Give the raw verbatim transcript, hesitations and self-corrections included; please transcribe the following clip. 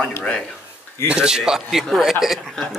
John Ray. You John Ray.